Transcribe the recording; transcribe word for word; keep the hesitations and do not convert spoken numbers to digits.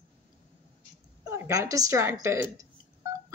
I got distracted.